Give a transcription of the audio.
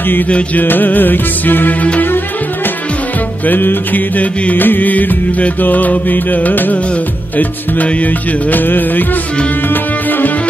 Gideceksin. Belki de bir veda bile etmeyeceksin.